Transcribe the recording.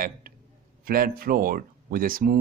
Flat floor with a smooth.